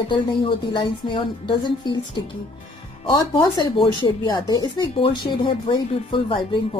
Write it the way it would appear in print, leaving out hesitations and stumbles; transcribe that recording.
Settle नहीं होती lines में और doesn't feel sticky. और बहुत सारे बोल्ड शेड भी आते हैं। इसमें एक बोल्ड शेड है, very beautiful vibrant.